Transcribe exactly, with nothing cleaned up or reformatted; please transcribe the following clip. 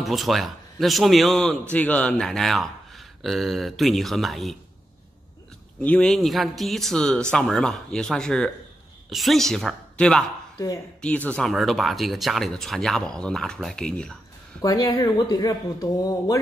不错呀，那说明这个奶奶啊，呃，对你很满意。因为你看第一次上门嘛，也算是孙媳妇儿，对吧？对。第一次上门都把这个家里的传家宝都拿出来给你了。关键是我对这不懂，我。